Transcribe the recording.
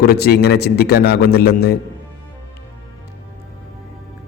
കുറിച്ച് ഇങ്ങനെ ചിന്തിക്കാനാകുന്നില്ലെന്ന്.